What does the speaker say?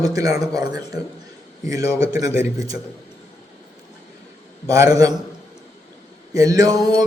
ത്തിലാണ് പറഞ്ഞിട്ട് ഈ ലോകത്തിനെ ധരിപ്പിച്ചത്. ഭാരതം എല്ലാ